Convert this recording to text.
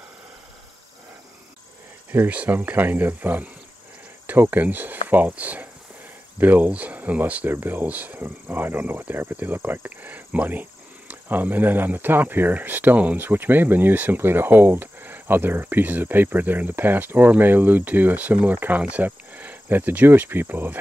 Here's some kind of tokens, false bills, unless they're bills from, oh, I don't know what they are, but they look like money. And then on the top here, stones, which may have been used simply to hold other pieces of paper there in the past, or may allude to a similar concept that the Jewish people have